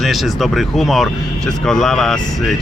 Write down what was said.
Najważniejszy jest dobry humor. Wszystko dla Was.